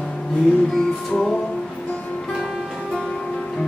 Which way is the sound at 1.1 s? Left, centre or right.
Centre.